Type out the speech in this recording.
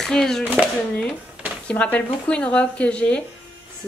Très jolie tenue qui me rappelle beaucoup une robe que j'ai.